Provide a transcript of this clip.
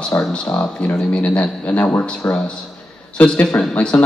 Start and stop, you know what I mean? And that works for us. So it's different. Like sometimes.